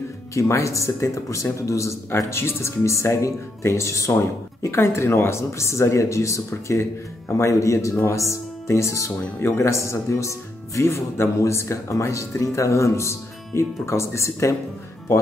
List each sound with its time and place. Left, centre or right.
0.3 s speech: left